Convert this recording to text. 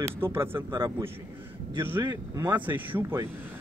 Стопроцентно рабочий. Держи, мацай, щупай.